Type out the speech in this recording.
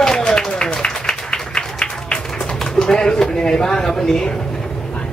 คุณแม่รู้สึกเป็นยังไงบ้างครับวันนี้?